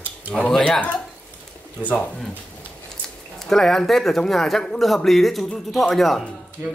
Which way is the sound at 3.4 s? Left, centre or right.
Centre.